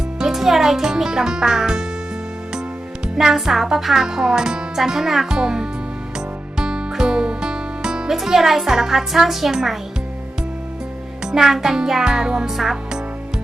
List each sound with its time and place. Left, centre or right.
0.2 s speech: centre
3.2 s speech: centre
6.1 s music: centre
11.3 s speech: centre